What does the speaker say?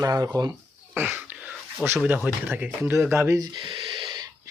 নানা রকম অসুবিধা হইতে থাকে। কিন্তু গাভীর।